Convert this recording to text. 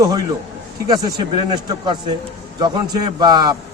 হইল, ঠিক আছে, সে ব্রেন স্ট্রোক করছে, যখন সে বা।